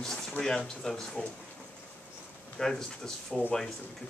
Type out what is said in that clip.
Three out of those four. Okay, there's four ways that we could